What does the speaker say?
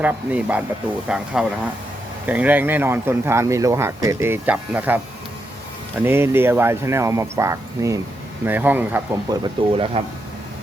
ครับนี่บานประตูทางเข้านะฮะแข็งแรงแน่นอนทนทานมีโลหะเกรด A จับนะครับ อันนี้ DIY Channel เอามาฝากนี่ในห้องครับ ผมเปิดประตูแล้วครับ